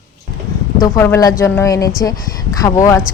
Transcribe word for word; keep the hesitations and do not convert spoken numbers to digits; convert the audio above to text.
দুপুরবেলার জন্য এনেছে, খাবো আজ।